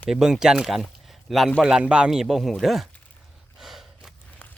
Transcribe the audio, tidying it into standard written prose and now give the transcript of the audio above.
ไปเบิ่งจันกัน ลันบ่ลันบ้ามีบ่หูเด้อ